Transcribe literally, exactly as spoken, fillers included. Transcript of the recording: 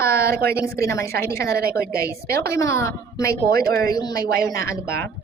Recording screen naman siya, hindi siya nare-record, guys. Pero pag yung mga may cord or yung may wire na ano ba,